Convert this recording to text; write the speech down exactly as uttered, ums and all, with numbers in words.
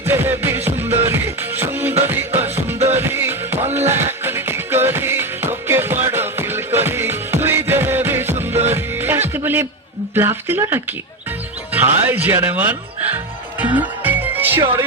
Heavy সুন্দরী, সুন্দরী ও সুন্দরী, বললা এখন কি করি, তোকে বড় ফিল করি, তুই যে হেবি সুন্দরী। আসতে বলে ব্লাফ দিল নাকি? হাই জানেমান। সরি।